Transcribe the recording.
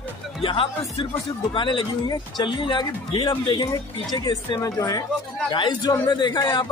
यहाँ पर सिर्फ और सिर्फ दुकानें लगी हुई हैं। चलिए यहाँ की भीड़ हम देखेंगे पीछे के हिस्से में जो है। गाइस जो हमने देखा यहाँ पर।